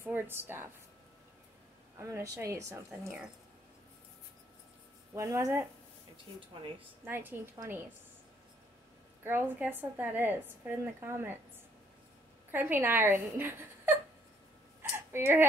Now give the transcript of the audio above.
Ford stuff. I'm going to show you something here. When was it? 1920s. 1920s. Girls, guess what that is? Put it in the comments. Crimping iron. For your